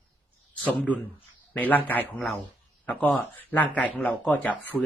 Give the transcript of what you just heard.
สมดุลในร่างกายของเรา แล้วก็ร่างกายของเราก็จะฟื้น